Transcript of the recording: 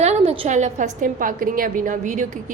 நம்ம சேனலை first time பார்க்குறீங்க அப்படின்னா வீடியோக்கு.